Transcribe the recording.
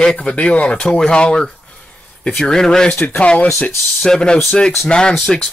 Heck of a deal on a toy hauler. If you're interested, call us at 706-964.